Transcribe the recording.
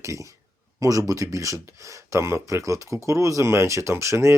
Може бути більше, там, наприклад, кукурузи, менше там пшениці.